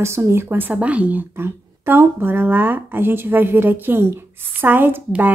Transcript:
Sumir com essa barrinha, tá? Então, bora lá. A gente vai vir aqui em Sidebar.